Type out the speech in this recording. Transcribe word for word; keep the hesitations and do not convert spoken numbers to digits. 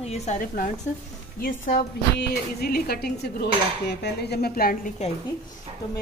ये सारे प्लांट्स ये सब ये इजीली कटिंग से ग्रो हो जाते हैं। पहले जब मैं प्लांट लेके आई थी तो मैं।